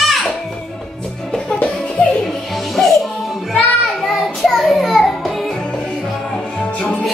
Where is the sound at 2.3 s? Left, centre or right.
Centre.